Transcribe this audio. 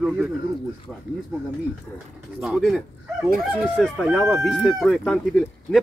Jednu drugu stvar, nismo ga mi projektovali. Gospodine, Polci se staljava, vi ste projektanti bili. Ne.